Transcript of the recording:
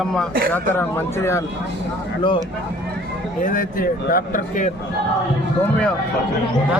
జాతర మంచిర్యాలలో ఏదైతే doctor care homeo.